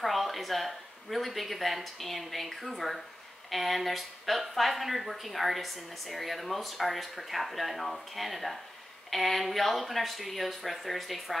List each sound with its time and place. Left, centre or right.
0.0 s speech: centre